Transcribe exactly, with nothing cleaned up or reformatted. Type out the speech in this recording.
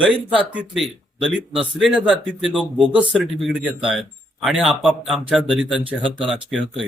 गैर जातीतले, दलित नसलेल्या जातीतले लोक बोगस सर्टिफिकेट घेत आहेत आणि आपाप आमच्या दलितांचे हक्क, राजकीय हक्क.